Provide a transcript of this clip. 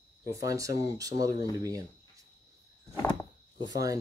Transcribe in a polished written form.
Go find some other room to be in. Go find